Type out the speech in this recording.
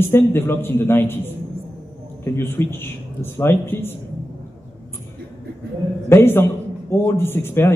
System developed in the 90s. Can you switch the slide, please? Based on all this experience,